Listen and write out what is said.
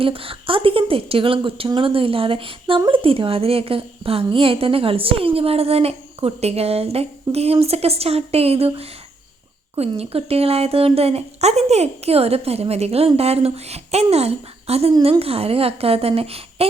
അധികം തെറ്റുകളും കുറ്റങ്ങളൊന്നും ഇല്ലാതെ നമ്മൾ തിരുവാതിരയൊക്കെ ഭംഗിയായി തന്നെ കളിച്ചു. കഴിഞ്ഞപാടെ തന്നെ കുട്ടികളുടെ ഗെയിംസൊക്കെ സ്റ്റാർട്ട് ചെയ്തു. കുഞ്ഞു കുട്ടികളായതുകൊണ്ട് തന്നെ അതിന്റെയൊക്കെ ഓരോ പരിമിതികളുണ്ടായിരുന്നു. എന്നാലും അതൊന്നും കാര്യമാക്കാതെ തന്നെ.